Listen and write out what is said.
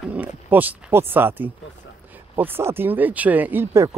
Pozzati. Pozzati invece il percorso.